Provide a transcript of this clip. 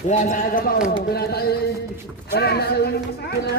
Yan sa Agabaw. Pinatay. Wala na.